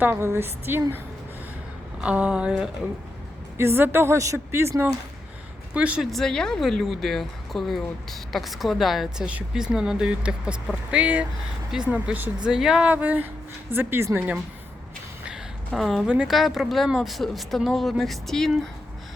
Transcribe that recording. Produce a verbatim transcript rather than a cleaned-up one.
Ставили стін. А, із-за того, що пізно пишуть заяви люди, коли от так складається, що пізно надають техпаспорти, пізно пишуть заяви з запізненням. А, виникає проблема вс- встановлених стін.